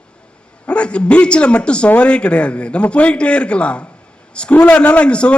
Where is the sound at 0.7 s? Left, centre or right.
Left.